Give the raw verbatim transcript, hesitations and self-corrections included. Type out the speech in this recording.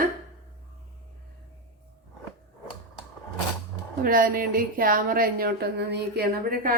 അപ്പോഴതിനുവേണ്ടി camera ഇങ്ങോട്ടൊന്ന് നീക്കുകയാണ്. അപ്പോൾ.